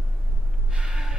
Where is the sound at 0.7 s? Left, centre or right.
Centre.